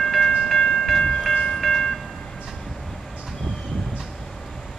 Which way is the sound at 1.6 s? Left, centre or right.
Centre.